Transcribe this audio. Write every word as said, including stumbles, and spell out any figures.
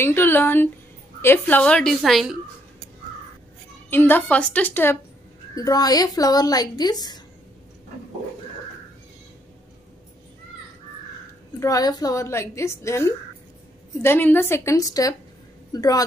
Going to learn a flower design. In the first step, draw a flower like this. Draw a flower like this. Then, then in the second step, draw